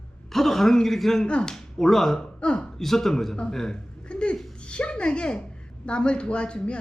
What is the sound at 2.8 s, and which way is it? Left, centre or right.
Speech, centre.